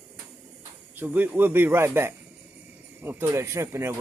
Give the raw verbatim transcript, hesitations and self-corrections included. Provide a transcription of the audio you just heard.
So we, we'll be right back. I'm gonna throw that shrimp in there.